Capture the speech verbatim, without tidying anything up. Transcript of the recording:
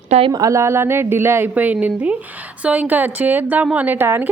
Time అలా అలానే delay అయిపోయింది. సో ఇంకా చేద్దాము అనే టైంకి.